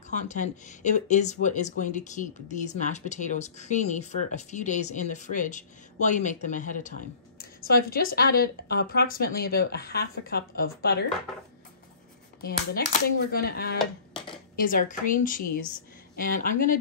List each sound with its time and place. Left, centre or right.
0.1 s speech: left
12.4 s speech: left
15.4 s speech: left
16.2 s speech: left